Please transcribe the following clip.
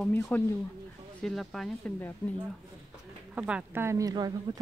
มีคนอยู่ ศิลปะยังเป็นแบบนี้อยู่ พระบาทใต้มีรอยพระพุทธ